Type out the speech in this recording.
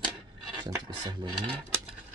عشان تبقى سهلة لينا.